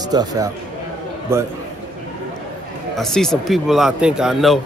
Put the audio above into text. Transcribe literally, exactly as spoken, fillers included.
Stuff out. But I see some people I think I know.